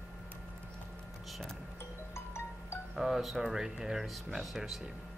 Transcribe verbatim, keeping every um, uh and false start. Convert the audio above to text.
Chen. Oh, sorry, here is message received.